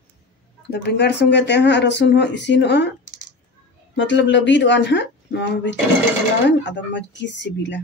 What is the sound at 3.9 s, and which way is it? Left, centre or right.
Speech, left.